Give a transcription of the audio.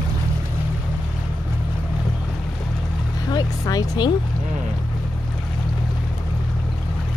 How exciting.